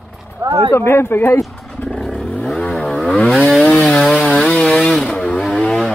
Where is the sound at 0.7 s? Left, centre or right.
Left.